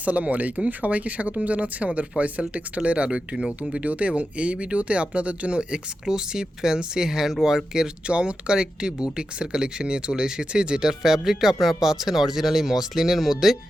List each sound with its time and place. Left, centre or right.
0.0 s speech: right; by 7.9 s centre
8.0 s speech: right; by 13.6 s centre